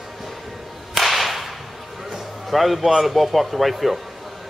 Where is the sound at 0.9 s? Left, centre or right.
Centre.